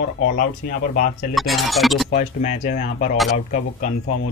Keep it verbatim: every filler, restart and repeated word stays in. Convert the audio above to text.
और all out से यहाँ पर बात चले तो यहाँ पर जो फर्स्ट मैच है यहाँ पर ऑल आउट का वो कंफर्म हो।